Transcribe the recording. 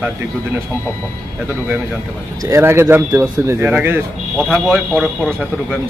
তার দীর্ঘদিনের সম্পর্ক, এতটুকু আমি জানতে পারছি। এর আগে জানতে পারছেন? এর আগে কথা কয় পরস্পর, এতটুকু আমি।